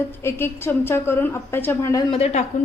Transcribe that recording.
एक एक चमचा करून आप्याच्या भांड्यांमध्ये टाकून.